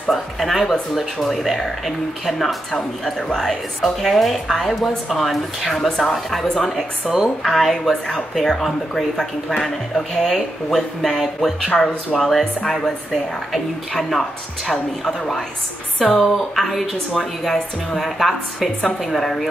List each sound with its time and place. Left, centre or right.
0.1 s speech: centre
7.1 s speech: centre
11.7 s speech: left
12.2 s speech: centre